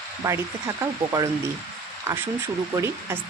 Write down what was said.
বাড়িতে থাকা উপকরণ দিয়ে। আসুন শুরু করি আজ।